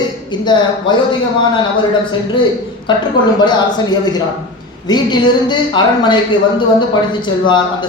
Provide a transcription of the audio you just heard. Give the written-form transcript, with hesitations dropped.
இந்த வயோதிகமான நபரிடம் சென்று கற்றுக்கொள்ளும்படி அரசன் ஏவுகிறான். வீட்டிலிருந்து அரண்மனைக்கு வந்து வந்து படித்து செல்வார். அந்த